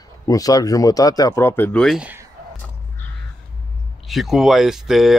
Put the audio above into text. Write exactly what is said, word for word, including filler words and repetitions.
Un sac jumătate, aproape doi. Și cuva este